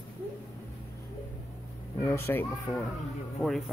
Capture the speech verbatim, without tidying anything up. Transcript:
Real shape before. forty-five.